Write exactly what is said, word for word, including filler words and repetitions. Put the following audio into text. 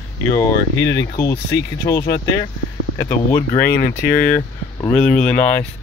Your heated and cooled seat controls right there. Got the wood grain interior, really, really nice.